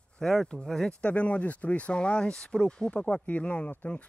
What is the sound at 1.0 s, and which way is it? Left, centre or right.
Speech, left.